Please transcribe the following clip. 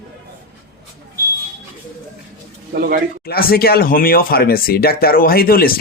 Classical homeo pharmacy, doctor Wahidul Islam.